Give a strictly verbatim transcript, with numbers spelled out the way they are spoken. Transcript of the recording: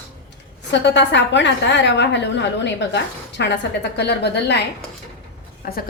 सतत असा आपण आता रवा हलवून हलवून, हे बघा, छान असा त्याचा कलर बदलला आहे. असा.